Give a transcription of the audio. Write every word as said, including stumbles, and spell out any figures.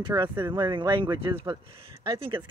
Interested in learning languages, but I think it's